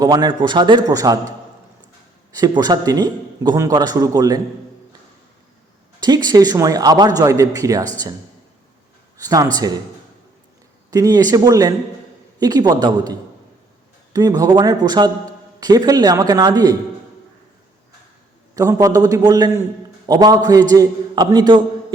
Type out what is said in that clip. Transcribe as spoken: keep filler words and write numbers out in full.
ভগবানের প্রসাদের প্রসাদ, সে প্রসাদ তিনি গ্রহণ করা শুরু করলেন। ঠিক সেই সময় আবার জয়দেব ফিরে আসছেন স্নান সেরে। তিনি এসে বললেন, এ কি পদ্মাবতী, তুমি ভগবানের প্রসাদ খেয়ে ফেললে আমাকে না দিয়েই? তখন পদ্মাবতী বললেন অবাক হয়ে যে আপনি তো